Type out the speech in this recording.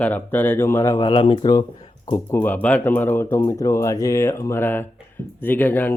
આપતા રહેજો મારા વાલા મિત્રો. ખૂબ ખૂબ આભાર તમારો. તો મિત્રો, આજે અમારા જીગાજાન.